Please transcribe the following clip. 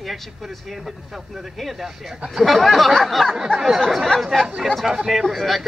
He actually put his hand in and felt another hand out there. It was definitely a tough neighborhood.